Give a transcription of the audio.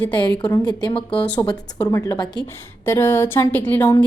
तयारी करून घेते, मग सोबतच करू म्हटलं बाकी. तर छान टिकली लावून.